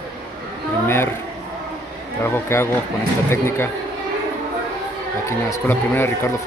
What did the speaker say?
Primer trabajo que hago con esta técnica aquí en la escuela primaria Ricardo.